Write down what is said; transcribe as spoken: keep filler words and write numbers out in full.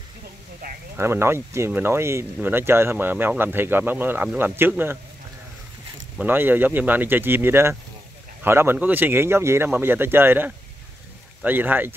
Hồi mình nói mình nói mình nói chơi thôi mà mấy ông làm thiệt rồi, mấy ông nói ông làm trước nữa. Mình nói giống như mang đi chơi chim vậy đó. Hồi đó mình có cái suy nghĩ giống vậy đó mà bây giờ ta chơi đó. Tại vì thay.